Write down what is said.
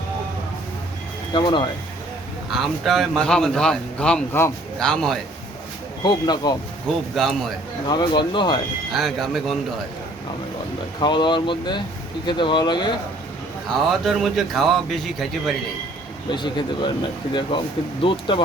কেমন হয়? আমটা মাঝে মাঝে ঘাম ঘাম হয়। ঘাম ঘাম। ঘাম হয়। খুব না কম? খুব ঘাম হয়। ঘামে গন্ধ হয়? হ্যাঁ, ঘামে গন্ধ হয়। ঘামে গন্ধ হয়। খাওয়া দাওয়ার মধ্যে কি খেতে ভালো লাগে? খাওয়া দাওয়ার মধ্যে খাওয়া বেশি খাইতে পারি নাই। বেশি খেতে পারেন না, খিদে কম, কিন্তু দুধটা।